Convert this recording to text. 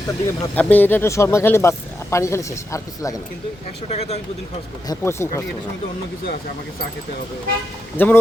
আপনি এটা একটা শর্মা খেলে বাস, পানি খেলে শেষ, আর কিছু লাগে না। কিন্তু 100 টাকা তো আমি প্রতিদিন খরচ করি। হ্যাঁ, প্রতিদিন খরচ করবেন। এটার সঙ্গে তো অন্য কিছু আছে, আমাকে চা খেতে হবে। যেমন।